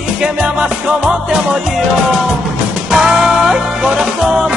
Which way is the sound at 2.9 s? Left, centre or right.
Centre.